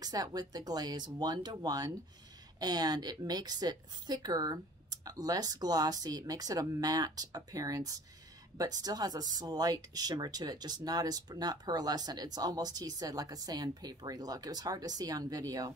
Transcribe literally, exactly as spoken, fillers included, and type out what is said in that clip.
Mix that with the glaze one to one, and it makes it thicker, less glossy, it makes it a matte appearance, but still has a slight shimmer to it, just not as, not pearlescent. It's almost, he said, like a sandpapery look. It was hard to see on video.